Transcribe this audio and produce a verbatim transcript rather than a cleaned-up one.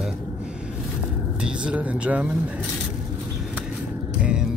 Diesel in German. And